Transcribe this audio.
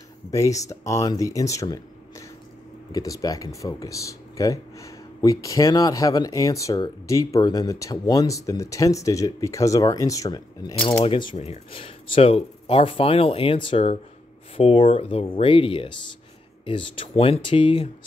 based on the instrument. Get this back in focus, okay? We cannot have an answer deeper than the ones than the tenths digit because of our instrument, an analog instrument here. So our final answer for the radius is 20.